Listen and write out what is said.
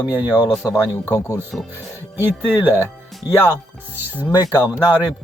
O losowaniu konkursu. I tyle. Ja zmykam na rybki.